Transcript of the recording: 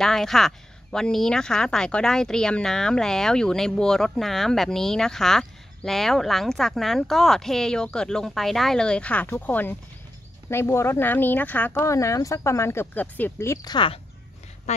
ได้ค่ะ วันนี้นะคะต่ายก็ได้เตรียมน้ำแล้วอยู่ในบัวรดน้ำแบบนี้นะคะ แล้วหลังจากนั้นก็เทโยเกิร์ตลงไปได้เลยค่ะ ทุกคนในบัวรดน้ำนี้นะคะ ก็น้ำสักประมาณเกือบ10 ลิตรค่ะ